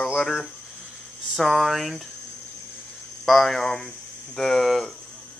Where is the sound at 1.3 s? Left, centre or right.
Centre.